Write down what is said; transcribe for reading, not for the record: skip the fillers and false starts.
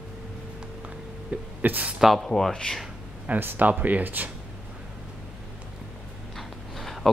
It's stopwatch and stop it.